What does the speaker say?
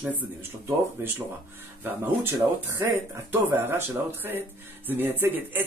שני צדדים, יש לו טוב ויש לו רע. והמהות של האות ח', הטוב והרע של האות ח', זה מייצג את